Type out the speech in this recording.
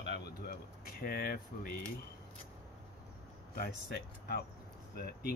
What I would do, I would carefully dissect out the